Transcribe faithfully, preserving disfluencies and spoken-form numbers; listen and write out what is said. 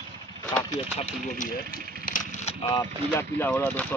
काफ़ी अच्छा फूल गोभी है। आ, पीला पीला हो रहा है दोस्तों।